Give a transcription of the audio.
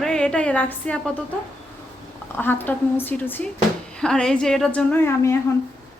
এটাই রাখছি আপাতত, হাত টাত মুছি টুছি। আর এই যে এটার জন্যই আমি এখন।